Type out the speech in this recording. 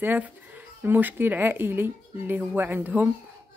بزاف. المشكل عائلي اللي هو عندهم.